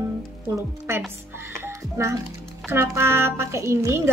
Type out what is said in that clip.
80 pads. Nah, kenapa pakai ini?